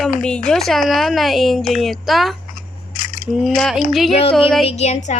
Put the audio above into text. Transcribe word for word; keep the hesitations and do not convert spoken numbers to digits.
Ang video, sana na-enjoy nyo to. Na-enjoy nyo Bro, to, like, bigyan sa.